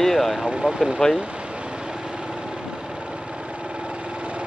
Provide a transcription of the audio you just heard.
Rồi không có kinh phí.